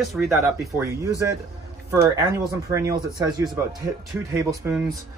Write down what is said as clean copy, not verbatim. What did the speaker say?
Just read that up before you use it. For annuals and perennials, it says use about 2 tablespoons.